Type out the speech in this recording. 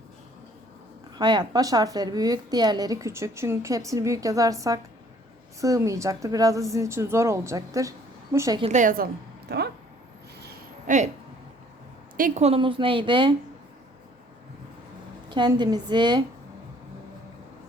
Hayat. Baş harfleri büyük, diğerleri küçük. Çünkü hepsini büyük yazarsak sığmayacaktır. Biraz da sizin için zor olacaktır. Bu şekilde yazalım. Tamam. Evet. İlk konumuz neydi? Kendimizi.